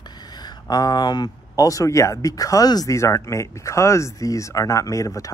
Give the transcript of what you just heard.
Also, yeah, because these are not made of a